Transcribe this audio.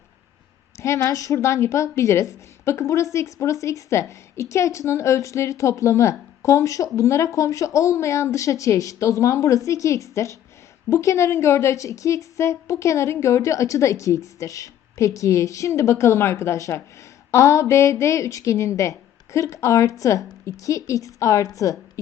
Hemen şuradan yapabiliriz. Bakın burası x, burası x ise iki açının ölçüleri toplamı bunlara komşu olmayan dış açıya eşit. O zaman burası 2x'tir. Bu kenarın gördüğü açı 2x ise bu kenarın gördüğü açı da 2x'tir. Peki şimdi bakalım arkadaşlar. ABD üçgeninde 40 artı 2x artı